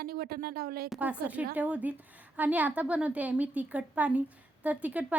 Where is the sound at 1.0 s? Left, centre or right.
Right.